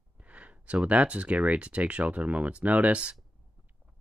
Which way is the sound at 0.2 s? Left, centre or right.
Right.